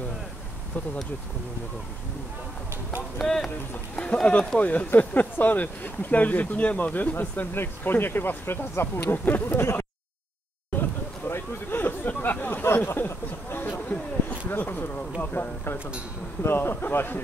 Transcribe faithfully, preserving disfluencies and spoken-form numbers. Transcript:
Co to za dziecko nie umie dobić? A to twoje. Sorry. Myślałem, że cię tu nie ma, wiesz? Następne spodnie chyba sprzedaż za pół roku. No właśnie.